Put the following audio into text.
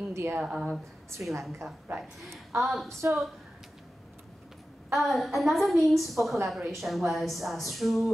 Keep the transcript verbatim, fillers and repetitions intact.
India, uh, Sri Lanka, right? Um, so uh, another means for collaboration was uh, through.